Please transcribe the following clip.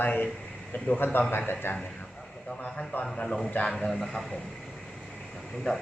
ไปดูขั้นตอนการจัดจานกันครับเรามาขั้นตอนการลงจานกันนะครับผม ลำดับ